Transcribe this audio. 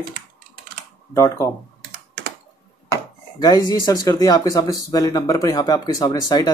.com। Guys ये search करते हैं आपके सामने सबसे पहले नंबर पर यहाँ पे आपके सामने साइट।